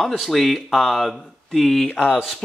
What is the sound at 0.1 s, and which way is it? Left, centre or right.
Speech, centre.